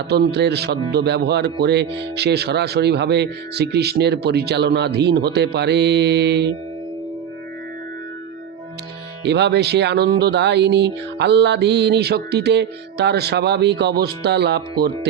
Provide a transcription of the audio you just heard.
স্বাতন্ত্র্যের সদ্ব্যবহার করে সে সরাসরিভাবে শ্রীকৃষ্ণের পরিচালনাধীন হতে পারে। এভাবে সে আনন্দদায়িনী আহ্লাদিনী শক্তিতে তার স্বাভাবিক অবস্থা লাভ করতে।